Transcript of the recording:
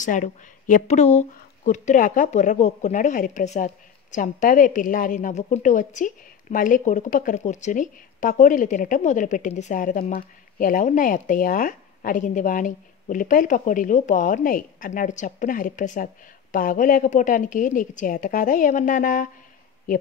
చూశాడు. ఎప్పుడు గుర్తురాక బుర్రగోక్కున్నాడు హరిప్రసాద్. చంపావే పిల్ల అని నవ్వుకుంటూ వచ్చి మళ్ళీ కొడుకు పక్కన కూర్చుని పకోడీలు తినటం మొదలుపెట్టింది శారదమ్మ. ఎలా ఉన్నాయి అత్తయ్యా అడిగింది వాణి. ఉల్లిపాయల పకోడీలు బాగున్నాయి అన్నాడు చప్పున హరిప్రసాద్. బాగోలేకపోవటానికి నీకు చేత కాదా ఏమన్నానా?